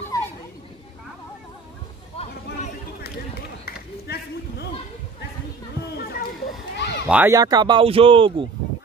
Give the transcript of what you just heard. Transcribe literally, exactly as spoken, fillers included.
Vai acabar o jogo.